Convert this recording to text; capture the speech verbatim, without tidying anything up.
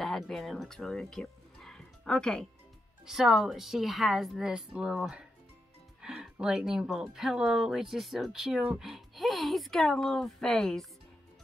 The headband, it looks really, really cute. Okay, so she has this little lightning bolt pillow, which is so cute. He's got a little face.